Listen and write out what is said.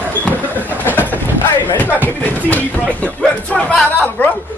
Hey, man, you got to give me that tea, bro. You got $25, bro.